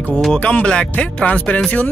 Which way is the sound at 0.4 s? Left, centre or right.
Left.